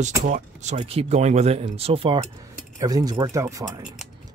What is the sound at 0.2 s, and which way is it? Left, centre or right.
Speech, right.